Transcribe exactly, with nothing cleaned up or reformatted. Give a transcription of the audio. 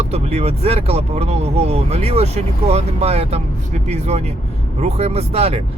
В ліве дзеркало, повернули голову наліво, що нікого немає там в сліпій зоні. Рухаємось далі.